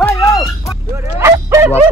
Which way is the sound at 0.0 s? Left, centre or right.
Centre.